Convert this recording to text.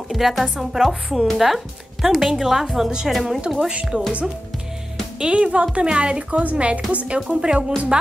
Hidratação profunda, também de lavanda, o cheiro é muito gostoso. E volto também à área de cosméticos, eu comprei alguns